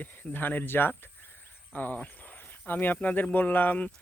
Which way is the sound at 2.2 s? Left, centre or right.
Left.